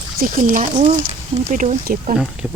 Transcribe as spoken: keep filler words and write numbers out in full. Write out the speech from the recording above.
สิขึ้นละโอ้มึงไปโดนเจ็บกัน เอาเก็บ